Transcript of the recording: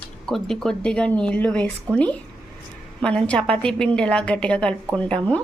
కొద్ది కొద్దిగా నీళ్లు వేసుకుని మనం చపాతీ పిండి ఎలా గట్టిగా కలుపుకుంటామో.